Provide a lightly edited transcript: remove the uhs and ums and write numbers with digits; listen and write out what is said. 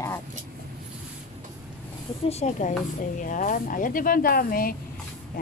Ate. Ito siya, guys. Ayan. Ayan, di ba ang dami?